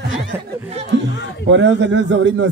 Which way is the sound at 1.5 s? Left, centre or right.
Right.